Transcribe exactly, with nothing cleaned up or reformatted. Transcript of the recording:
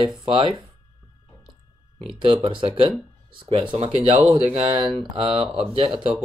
five meter per second square. So makin jauh dengan uh, objek atau.